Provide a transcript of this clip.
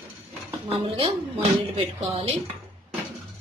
మామూలుగా నీళ్ళు పెట్టుకోవాలి.